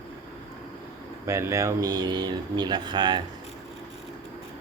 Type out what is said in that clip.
แขวนแล้วมีราคา